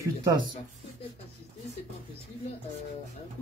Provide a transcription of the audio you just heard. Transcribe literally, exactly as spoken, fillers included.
Putain. Peut-être assister, c'est pas impossible, euh, à un coup.